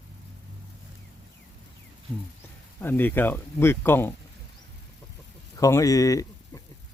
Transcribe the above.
อันนี้ก็มือกล้อง ของไอ้